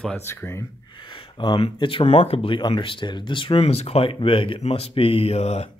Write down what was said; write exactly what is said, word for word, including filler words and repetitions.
Flat screen. Um, it's remarkably understated. This room is quite big. It must be uh,